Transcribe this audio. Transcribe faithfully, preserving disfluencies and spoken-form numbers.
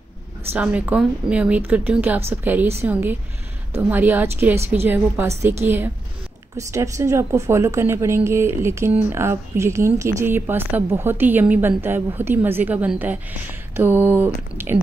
अस्सलाम वालेकुम, मैं उम्मीद करती हूँ कि आप सब खैरियत से होंगे। तो हमारी आज की रेसिपी जो है वो पास्ते की है। कुछ स्टेप्स हैं जो आपको फॉलो करने पड़ेंगे, लेकिन आप यकीन कीजिए ये पास्ता बहुत ही यम्मी बनता है, बहुत ही मज़े का बनता है। तो।